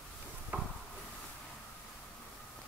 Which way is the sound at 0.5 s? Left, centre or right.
Right.